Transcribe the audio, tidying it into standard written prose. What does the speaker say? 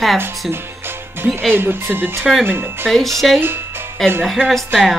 Have to be able to determine the face shape and the hairstyle.